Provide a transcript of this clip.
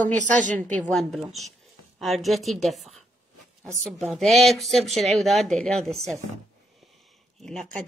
Message n Pivoine Blanche. Rǧu ad t-id-afeɣ. Ad ṣubbeɣ d akessar bac ad ɛiwdeɣ ad d-aliɣ d asawen. Ilaq ad